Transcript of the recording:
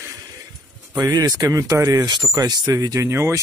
Появились комментарии, что качество видео не очень.